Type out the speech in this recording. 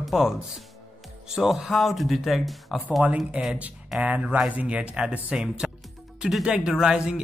Pulse. So how to detect a falling edge and rising edge at the same time? To detect the rising